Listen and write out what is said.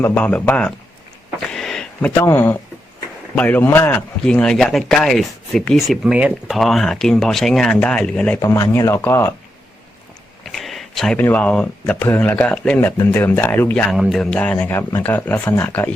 เบาๆแบบว่า ไม่ต้อง ปล่อยลมมากยิงระยะใกล้ๆ10-20 เมตร พอหากินพอใช้งานได้หรืออะไรประมาณนี้เราก็ ใช้เป็นวาล์วดับเพลิงแล้วก็เล่นแบบเดิมๆได้ลูกยางเดิมๆได้นะครับ มันก็ลักษณะก็อีก